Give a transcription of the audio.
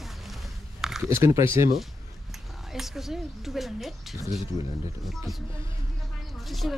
यसको नि price same हो? यसको चाहिँ 1200। यसको चाहिँ 1200। ओके। त्यसै।